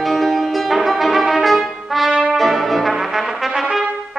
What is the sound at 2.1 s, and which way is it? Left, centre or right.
Brass instrument, centre.